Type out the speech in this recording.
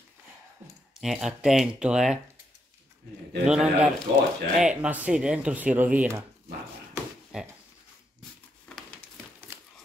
Attento, eh. Non andare. Scotch, eh. Ma sì, dentro si rovina. Ma va.